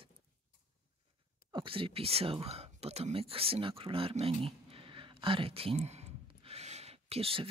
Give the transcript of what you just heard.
O której pisał potomek syna króla Armenii, Aretin. Pierwsze